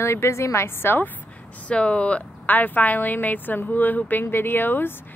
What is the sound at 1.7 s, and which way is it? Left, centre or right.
A woman's voice, centre.